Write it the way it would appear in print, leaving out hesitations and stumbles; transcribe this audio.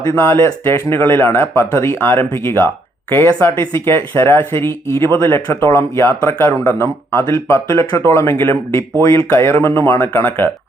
14 സ്റ്റേഷനുകളിലാണ് പദ്ധതി ആരംഭിക്കുക. കെഎസ്ആർടിസിക്ക് ശരാശരി 20 ലക്ഷത്തോളം യാത്രക്കാരുണ്ടെന്നും അതിൽ 10 ലക്ഷത്തോളമെങ്കിലും ഡിപ്പോയിൽ കയറുമെന്നുമാണ് കണക്ക്.